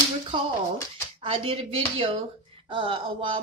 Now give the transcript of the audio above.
Recall, I did a video a while